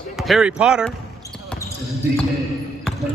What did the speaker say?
Harry Potter.